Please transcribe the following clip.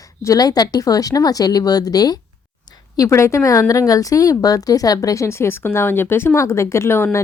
July 31న మా చెల్లి birthday. ఇప్పుడైతే మేమందరం కలిసి బర్త్డే సెలబ్రేషన్స్ చేసుకుందామని చెప్పేసి మాకు దగ్గరలో ఉన్న